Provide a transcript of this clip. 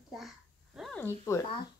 이불.